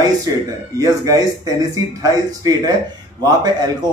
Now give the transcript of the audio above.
State है। Yes guys, Tennessee dry state है, वहां पे अल्कोहल।